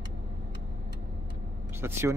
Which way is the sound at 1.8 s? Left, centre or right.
Centre.